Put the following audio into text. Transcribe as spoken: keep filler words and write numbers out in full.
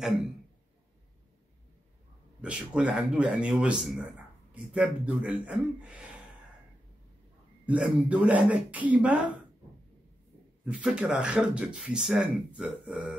للأمن باش يكون عنده يعني وزن. هذا كتاب الدولة للأمن، الأمن الدولة هذا كيما الفكرة خرجت في سنة.